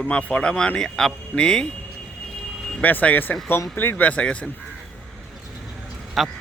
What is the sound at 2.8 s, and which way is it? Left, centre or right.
Speech, left.